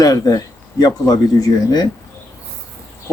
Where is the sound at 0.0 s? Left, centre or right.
Left.